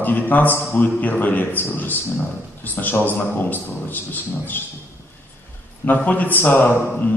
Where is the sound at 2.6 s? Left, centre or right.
Left.